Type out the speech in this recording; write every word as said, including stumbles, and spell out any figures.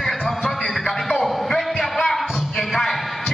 这个参选人就共你讲，欲点人饲会开。